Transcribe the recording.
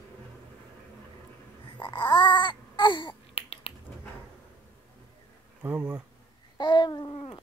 Mama.